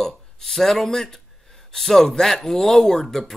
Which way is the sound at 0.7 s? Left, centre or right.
Centre.